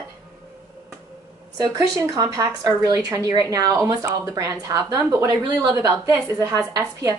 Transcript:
So cushion compacts are really trendy right now. Almost all of the brands have them, but what I really love about this is it has SPF.